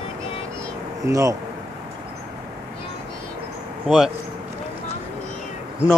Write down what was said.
No. What? No.